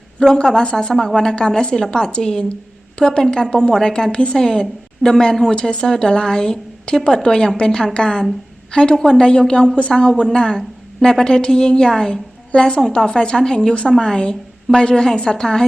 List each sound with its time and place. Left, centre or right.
0.2 s a woman's voice: centre
4.4 s a woman's voice: centre